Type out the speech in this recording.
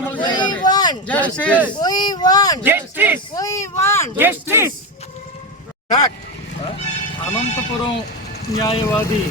We want justice. We want justice. We want justice. Anantapuram న్యాయవాది.